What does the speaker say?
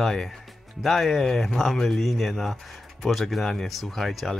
Daję, mamy linię na pożegnanie, słuchajcie, ale